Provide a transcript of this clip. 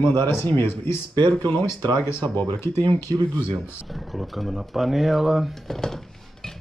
Mandaram assim mesmo. Espero que eu não estrague essa abóbora. Aqui tem 1,2 kg. Colocando na panela.